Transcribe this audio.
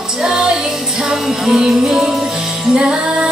เธอยิ่งทำให้มี น้